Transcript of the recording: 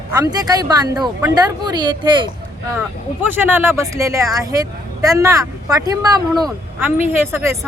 आमचे काही बांधव पंढरपूर येथे उपोषणाला बसलेले आहेत. त्यांना पाठिंबा म्हणून आम्ही हे सगळे.